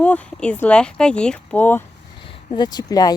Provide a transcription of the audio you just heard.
І злегка їх позачіпляю.